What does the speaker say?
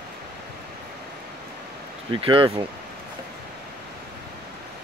Just be careful.